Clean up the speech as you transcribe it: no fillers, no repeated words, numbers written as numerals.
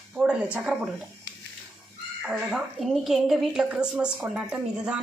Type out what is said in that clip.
போடலை, சக்கரை போட்டுக்கிட்டேன். அவ்வளோதான். இன்றைக்கி எங்கள் வீட்டில் கிறிஸ்மஸ் கொண்டாட்டம் இதுதான்.